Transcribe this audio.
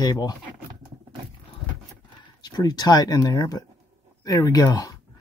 Cable. It's pretty tight in there, but there we go.